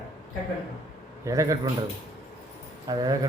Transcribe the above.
Cut பண்ணுறோம். எதை cut பண்ணுறது? அதை எதை கட்?